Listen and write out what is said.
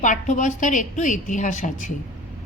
পাঠ্যবস্তার একটু ইতিহাস আছে।